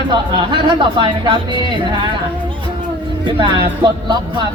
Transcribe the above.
ต่อห้าท่านต่อไปนะครับนี่นะฮะ ขึ้นมาปลดล็อกความ